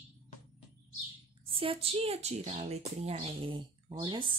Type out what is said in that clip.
Se a tia tirar a letrinha E, olha só.